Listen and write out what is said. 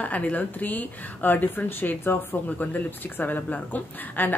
And இதில் வந்து 3 different shades of உங்களுக்கு வந்து லிப்ஸ்டிக்ஸ் அவைலபிளாக இருக்கும். அண்ட்